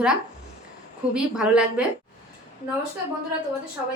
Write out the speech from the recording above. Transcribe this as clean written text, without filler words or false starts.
খুবই ভালো লাগবে। নমস্কার বন্ধুরা, তোমাদের সবাই।